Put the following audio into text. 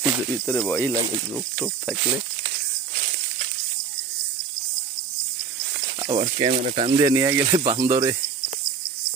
ভিতরে ভয়ই লাগে, জোক টোক থাকলে। আবার ক্যামেরা টান দিয়ে নিয়ে গেলে বান্দরে।